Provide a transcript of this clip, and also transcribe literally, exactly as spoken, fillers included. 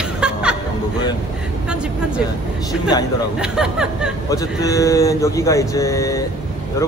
어, 연극을. 편집 편집. 네, 쉬운 게 아니더라고. 어쨌든 여기가 이제.